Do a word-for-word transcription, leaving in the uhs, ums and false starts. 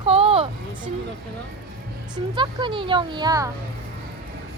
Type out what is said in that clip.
커. 진, 진짜 큰 인형이야.